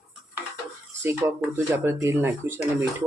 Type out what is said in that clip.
શેકવા પૂરતું જ આપણે તેલ નાખ્યું છે અને મીઠું.